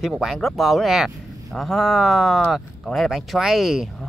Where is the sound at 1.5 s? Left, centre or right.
Centre.